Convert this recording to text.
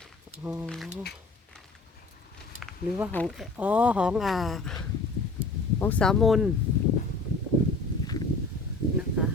อ๋อ หรือว่าของอ๋อของ ของสามน นะคะ